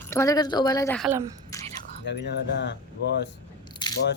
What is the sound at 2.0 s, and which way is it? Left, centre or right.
Speech, left.